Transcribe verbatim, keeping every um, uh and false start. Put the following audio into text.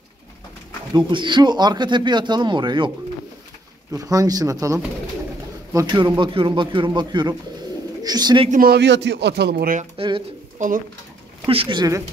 dokuz. Şu arka tepeye atalım mı oraya? Yok. Dur, hangisini atalım? Bakıyorum, bakıyorum, bakıyorum, bakıyorum. Şu sinekli maviyi atalım oraya. Evet, alın. Kuş güzeli.